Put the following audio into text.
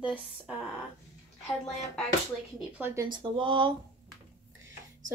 This headlamp actually can be plugged into the wall. So